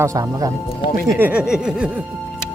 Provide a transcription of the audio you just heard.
93 แล้วกัน ผมมองไม่เห็น